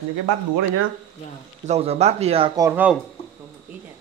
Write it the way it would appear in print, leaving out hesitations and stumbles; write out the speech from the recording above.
Những cái bát đũa này nhá. Dầu rửa bát thì còn không? Còn một ít ạ.